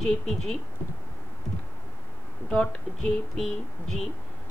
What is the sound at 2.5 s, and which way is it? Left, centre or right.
Speech, left.